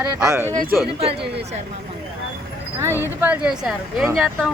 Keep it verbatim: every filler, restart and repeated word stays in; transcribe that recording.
ఆ, నిల్చో, ఈదిపాలు చేసేసారు మమ్మల్ని. ఆ, ఈదిపాలు చేశారు. ఏం చేస్తాం?